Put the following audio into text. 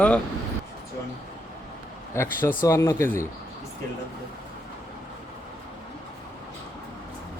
154 KG.